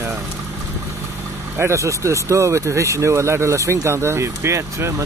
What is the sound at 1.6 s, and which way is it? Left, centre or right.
Speech, right.